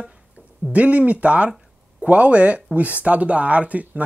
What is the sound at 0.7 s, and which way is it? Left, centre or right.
Speech, right.